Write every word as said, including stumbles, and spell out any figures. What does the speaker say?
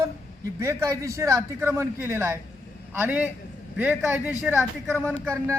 ही बेकायदेशीर अतिक्रमण केलेलं आहे आणि बेकायदेशीर अतिक्रमण करण्या.